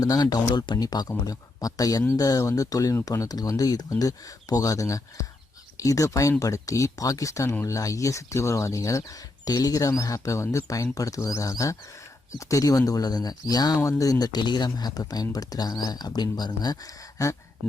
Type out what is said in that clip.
தாங்க டவுன்லோட் பண்ணி பார்க்க முடியும். மற்ற எந்த வந்து தொழில்நுட்பத்துக்கு வந்து இது வந்து போகாதுங்க. இதை பயன்படுத்தி பாகிஸ்தான் உள்ள IS தீவிரவாதிகள் டெலிகிராம் ஆப்பை வந்து பயன்படுத்துவதாக தெரிய வந்து உள்ளதுங்க. ஏன் வந்து இந்த டெலிகிராம் ஆப்பை பயன்படுத்துகிறாங்க அப்படின்னு பாருங்கள்.